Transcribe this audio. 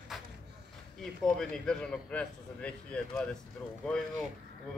I pobednik državnog prvenstva za 2022. godinu,